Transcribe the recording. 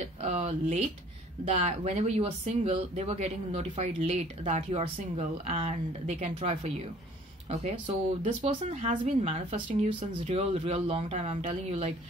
Late, that whenever you are single, they were getting notified late that you are single and they can try for you. Okay, so this person has been manifesting you since real, real long time. I'm telling you, like,